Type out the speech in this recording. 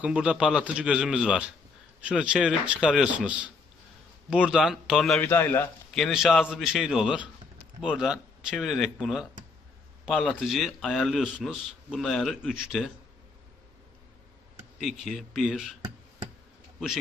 Bakın burada parlatıcı gözümüz var. Şunu çevirip çıkarıyorsunuz. Buradan tornavidayla geniş ağızlı bir şey de olur. Buradan çevirerek bunu parlatıcıyı ayarlıyorsunuz. Bunun ayarı 3'te. 2, 1. Bu şekilde.